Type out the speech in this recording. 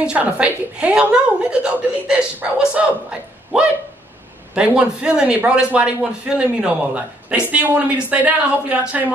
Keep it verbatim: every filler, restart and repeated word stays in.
Ain't trying to fake it. Hell no, nigga, go delete that shit, bro. What's up? Like, what? They wasn't feeling it, bro. That's why they wasn't feeling me no more. Like, they still wanted me to stay down. Hopefully I change my